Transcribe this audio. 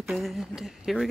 Here we